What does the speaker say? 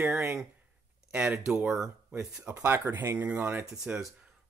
Staring at a door with a placard hanging on it that says,